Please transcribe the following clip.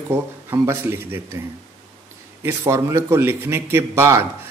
को हम बस लिख देते हैं। इस फॉर्मूले को लिखने के बाद।